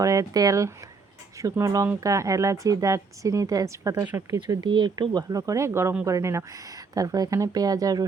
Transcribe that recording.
তেল, শুকনো লঙ্কা, এলাচি, দারচিনি, তেজপাতা সব কিছু দিয়ে একটু ভালো করে গরম করে নিলাম। তারপর এখানে পেঁয়াজ আর।